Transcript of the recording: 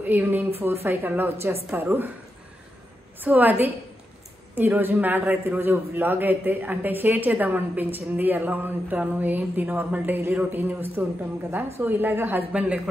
Evening 4-5 కల్లా వచ్చేస్తారు. So అది ఈరోజు మ్యాటర్ అయితే, ఈరోజు వ్లాగ్ అయితే అంటే షేర్ చేద్దాం అనిపించింది. ఎలా ఉంటాను ఏంటి, normal daily routine చూస్తూ ఉంటాం కదా. సో ఇలాగ హస్బెండ్ లేకుండా.